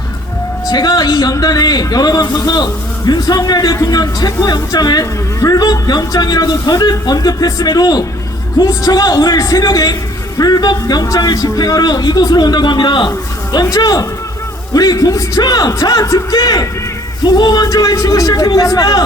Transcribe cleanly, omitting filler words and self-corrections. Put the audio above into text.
제가 이 연단에 여러 번 서서 윤석열 대통령 체포영장은 불법영장이라고 거듭 언급했음에도 공수처가 오늘 새벽에 불법영장을 집행하러 이곳으로 온다고 합니다. 먼저 우리 공수처 자 듣게 구호 먼저 외치고 시작해보겠습니다.